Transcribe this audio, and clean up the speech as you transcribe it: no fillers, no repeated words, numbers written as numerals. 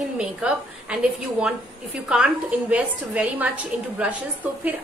In makeup, and if you can't invest very much into brushes, तो फिर।